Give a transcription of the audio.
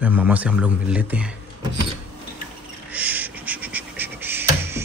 मामा से हम लोग मिल लेते हैं।